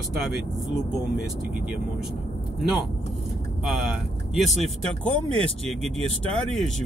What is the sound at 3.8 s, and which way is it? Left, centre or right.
Speech, centre.